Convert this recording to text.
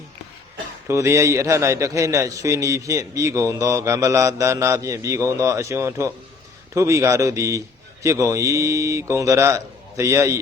ထိုဇရပ်၏အထက်၌ တခဲနက်ရွှေနီဖြင့် ပြီးကုန်သော ကမ္ဗလာသန္တာဖြင့် ပြီးကုန်သော အချွန်အထွတ် ထုပိကာတို့သည် ဖြစ်ကုန်၏။ ကုန္ဒရဇရပ်၏